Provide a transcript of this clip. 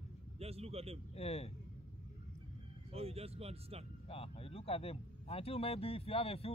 Just look at them. Eh. Or you just go and start. You look at them until maybe if you have a few.